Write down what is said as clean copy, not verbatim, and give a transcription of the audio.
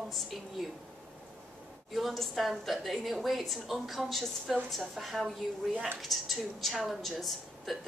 In you. You'll understand that in a way it's an unconscious filter for how you react to challenges that